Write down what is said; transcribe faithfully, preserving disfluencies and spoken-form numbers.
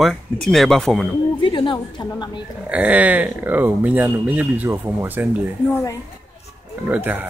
Me ti na ɛba fam no. Wo video na wotwa no na meka. Eh, oh, menya no, menya bi nso wɔ fam hɔ sɛndeɛ. No right. Ɛno ɛta ha.